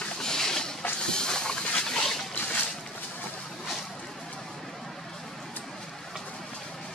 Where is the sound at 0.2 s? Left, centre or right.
Centre.